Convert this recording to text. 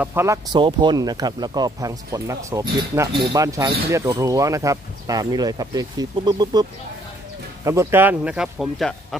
พระลักษณ์โสพลนะครับแล้วก็พังสกลลักษณ์โสภิตณหมู่บ้านช้างเพลียดหลวงนะครับ ตามนี้เลยครับเลขที่ปุ๊บปุ๊บปุ๊บปุ๊บ กำหนดการนะครับ ผมจะ